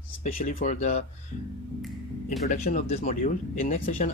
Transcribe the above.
Especially for the introduction of this module. In next session,